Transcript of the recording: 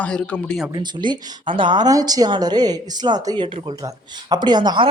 இருக்க முடியும் அப்படின்னு சொல்லி அந்த ஆராய்ச்சியாளரே இஸ்லாத்தை ஏற்றுக்கொள்கிறார். அப்படி அந்த